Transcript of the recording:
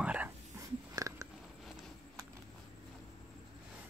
Agarra.